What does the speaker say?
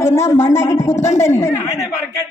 ಮಣ್ಣಾಗಿಟ್ಟು ಕುತ್ಕೊಂಡೇನಿ. ನಾನೇ ಬರ್ಕೆಟ್.